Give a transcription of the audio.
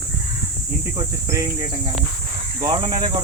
ఇంటికి వచ్చి స్ప్రేయింగ్ చేయడం కానీ, గోడల మీద.